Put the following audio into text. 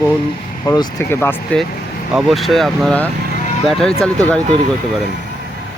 বহুল খরচ থেকে বাঁচতে অবশ্যই আপনারা ব্যাটারি চালিত গাড়ি তৈরি করতে পারেন।